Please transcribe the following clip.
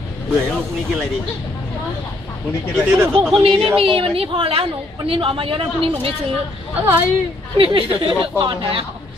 เบื่อยังลูกพรุ่งนี้กินอะไรดี พรุ่งนี้กินอะไร พรุ่งนี้ไม่มีวันนี้พอแล้วหนูวันนี้หนูเอามาเยอะแล้วพรุ่งนี้หนูไม่ซื้อ อะไร พรุ่งนี้ไม่ซื้อพอแล้ว